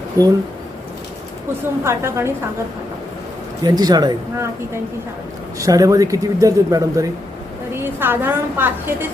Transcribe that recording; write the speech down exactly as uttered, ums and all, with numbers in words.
कोण? कुसुम फाटक आणि सागर फाटक. यांची शाळा आहे? हा, ती त्यांची शाळा आहे. शाळेमध्ये किती विद्यार्थी आहेत मॅडम तरी? तरी साधारण पाचशे ते.